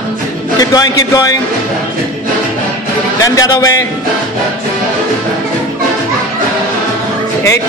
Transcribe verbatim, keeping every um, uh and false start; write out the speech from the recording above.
Keep going, keep going. Then the other way. Eight.